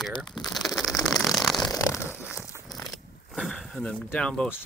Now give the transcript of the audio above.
Here. And then down both